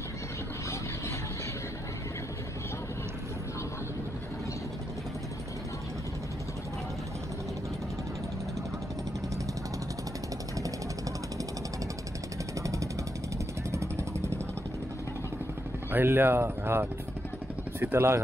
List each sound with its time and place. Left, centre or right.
13.7 s vehicle: right
15.9 s speech: right